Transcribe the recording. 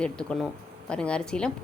எடுத்துக்கணும். பாருங்கள், அரிசியெலாம்.